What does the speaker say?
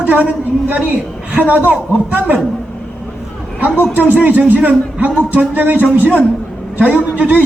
하는 인간이 하나도 없단 말입니다. 한국 정신의 정신은, 한국 전쟁의 정신은 자유민주주의.